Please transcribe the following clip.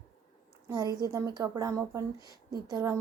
આ રીતે તમે કપડામાં પણ નીતરવા.